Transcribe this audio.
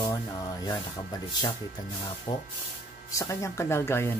Ayan, nakabalik siya. Kita niyo nga po. Sa kanyang kalagayan.